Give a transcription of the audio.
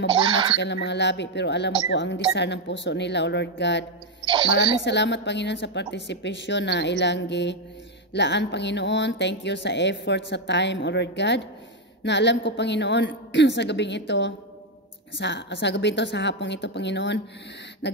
Mabungat sa kanilang mga labi, pero alam mo po ang desire ng puso nila, O Lord God. Maraming salamat, Panginoon, sa participation na ilang laan, Panginoon. Thank you sa effort, sa time, O Lord God. Na alam ko, Panginoon, sa gabing ito, sa gabi ito, sa hapong ito, Panginoon,